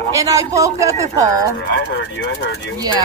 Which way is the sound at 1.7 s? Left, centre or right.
Left.